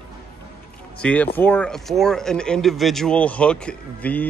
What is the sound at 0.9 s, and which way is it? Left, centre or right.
Speech, centre.